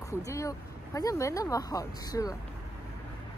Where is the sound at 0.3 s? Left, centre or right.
Centre.